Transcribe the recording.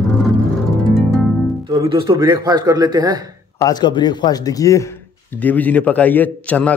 तो अभी दोस्तों ब्रेकफास्ट कर लेते हैं। आज का ब्रेकफास्ट देखिए, देवी जी ने पकाई है चना।